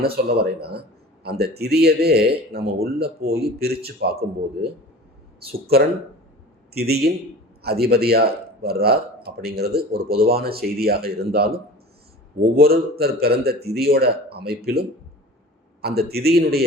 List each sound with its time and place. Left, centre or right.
0.0 s speech: right
6.7 s speech: right